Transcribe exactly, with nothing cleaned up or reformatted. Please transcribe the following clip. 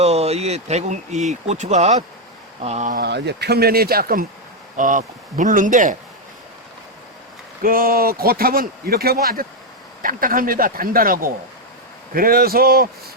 어, 이게 대궁 이 고추가 아, 이제 표면이 조금 어, 물른데 그 겉합은 이렇게 보면 아주 딱딱합니다. 단단하고. 그래서.